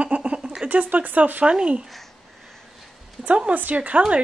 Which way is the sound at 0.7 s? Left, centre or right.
Right.